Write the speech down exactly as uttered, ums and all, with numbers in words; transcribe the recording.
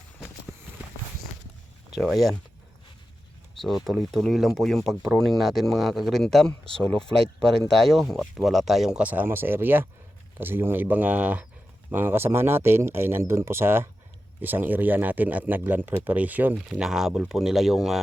So ayan. So tuloy-tuloy lang po yung pag-pruning natin, mga ka-Green Thumb. Solo flight pa rin tayo at wala tayong kasama sa area. Kasi yung ibang uh, mga kasama natin ay nandun po sa isang area natin at nagland preparation. Hinahabol po nila yung uh,